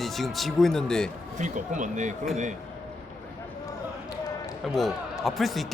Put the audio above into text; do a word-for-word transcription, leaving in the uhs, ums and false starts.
지금 지고 있는데. 그니까 그건 맞네. 그러네. 아니, 뭐 아플 수 있.